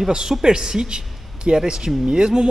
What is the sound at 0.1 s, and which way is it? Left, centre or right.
A man's voice, centre.